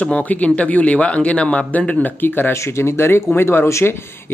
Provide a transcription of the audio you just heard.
મૌખિક ઇન્ટરવ્યૂ લેવા અંગેના માપદંડ નક્કી કરાશે, જેની દરેક ઉમેદવારો છે.